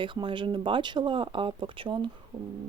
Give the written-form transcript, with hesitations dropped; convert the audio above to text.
Їх майже не бачила, а Пак Чонг.